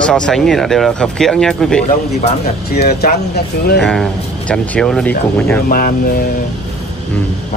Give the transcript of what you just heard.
So sánh thì là đều là khập khiễng nhé quý vị. Mùa đông thì bán cả chia chăn các thứ đấy. À, chăn chiếu nó đi cùng với nhau. Màn. Ừ.